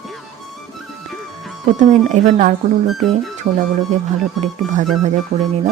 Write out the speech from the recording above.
প্রথমে এবার নারকোলগুলোকে, ছোলাগুলোকে ভালো করে একটু ভাজা ভাজা করে নিলাম।